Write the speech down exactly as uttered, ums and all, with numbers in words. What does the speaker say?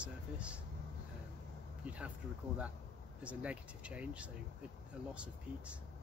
Surface. Um, you'd have to record that as a negative change, so a, a loss of peat.